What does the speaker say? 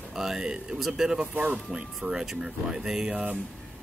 It was a bit of a forward point for Jamiroquai. They